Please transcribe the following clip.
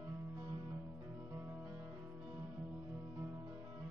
(no speech)